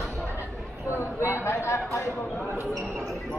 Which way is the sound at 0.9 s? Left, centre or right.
Left.